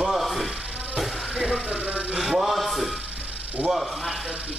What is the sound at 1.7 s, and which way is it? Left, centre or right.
Music, right.